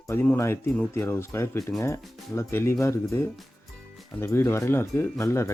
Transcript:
13,160 square ஃபீட்டுங்க. நல்லா தெளிவாக இருக்குது. அந்த வீடு வரையிலும் இருக்குது. நல்ல.